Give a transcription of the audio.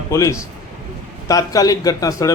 Police તાત્કાલિક ઘટના સ્થળે.